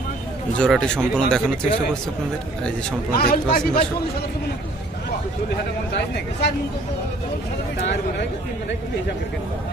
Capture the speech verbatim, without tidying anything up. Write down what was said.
জোড়াটি সম্পূর্ণ দেখানোর চেষ্টা করছি আপনাদের। এই যে সম্পূর্ণ দেখতে পাচ্ছেন দর্শক।